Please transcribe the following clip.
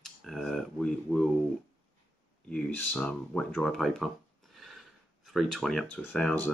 We will use some wet and dry paper, 320 up to 1000.